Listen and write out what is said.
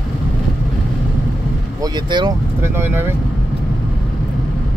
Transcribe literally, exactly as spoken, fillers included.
Golletero trescientos noventa y nueve.